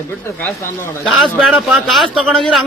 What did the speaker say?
ಕಾಸು ಬೇಡಪ್ಪ, ಕಾಸು ತಗೊಂಡೋಗಿರ.